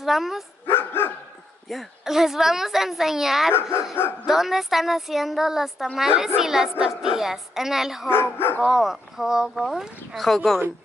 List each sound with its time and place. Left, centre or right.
0.0 s a woman's voice: centre
0.7 s dog: left
1.7 s a woman's voice: centre
8.1 s speech: left
8.6 s a woman's voice: centre